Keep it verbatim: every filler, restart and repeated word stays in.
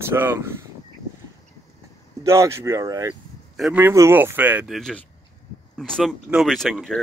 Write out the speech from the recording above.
So, dog should be all right. I mean, we're well fed. It's just some nobody's taking care.